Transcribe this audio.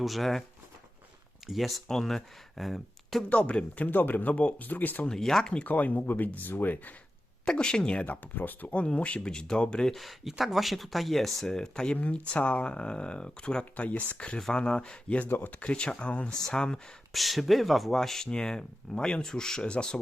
Że jest on tym dobrym, no bo z drugiej strony, jak Mikołaj mógłby być zły? Tego się nie da po prostu. On musi być dobry i tak właśnie tutaj jest. Tajemnica, która tutaj jest skrywana, jest do odkrycia, a on sam przybywa właśnie, mając już za sobą